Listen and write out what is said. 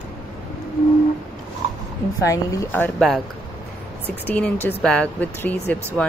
And finally our bag, 16 inches bag with 3 zips, one